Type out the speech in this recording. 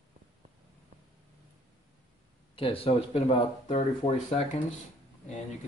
Okay, so it's been about 30-40 seconds, and you can